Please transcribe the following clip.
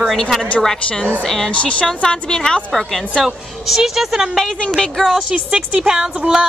Her any kind of directions, and she's shown signs of being housebroken. So she's just an amazing big girl. She's 60 pounds of love.